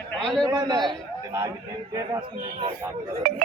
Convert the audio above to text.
నాకు.